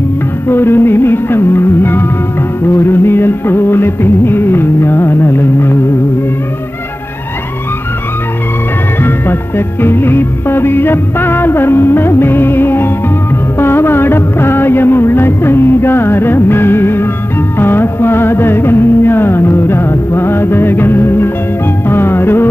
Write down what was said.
ഒരു നിമിഷം ഒരു നിഴൽ പോലെ പിന്നിൽ ഞാനലഞ്ഞു. പച്ചക്കിളി പവിഴപ്പാൽ വർണ്ണമേ, പാവാടപ്രായമുള്ള ശൃംഗാരമേ, ആസ്വാദകൻ ഞാനൊരാസ്വാദകൻ ആരോ.